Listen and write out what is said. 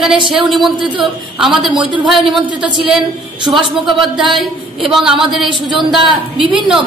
এখানে সেও নিমন্ত্রিত, আমাদের মইদুল ভাইও নিমন্ত্রিত ছিলেন, সুভাষ মুখোপাধ্যায় এবং আমাদের এই সুজনদা, বিভিন্ন।